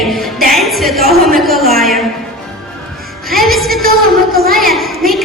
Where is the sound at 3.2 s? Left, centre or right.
Centre.